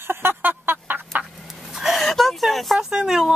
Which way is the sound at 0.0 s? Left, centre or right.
Right.